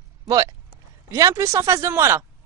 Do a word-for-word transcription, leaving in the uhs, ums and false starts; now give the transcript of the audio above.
Bon, ouais. Viens plus en face de moi là.